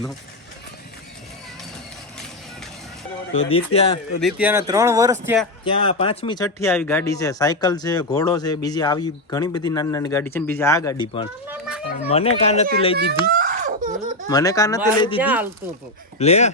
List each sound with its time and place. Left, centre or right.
3.3 s speech: centre
4.2 s speech: centre
5.6 s speech: centre
11.4 s children playing: centre
12.0 s speech: centre
13.0 s a sound: right
14.3 s speech: centre
15.2 s speech: centre
16.1 s speech: centre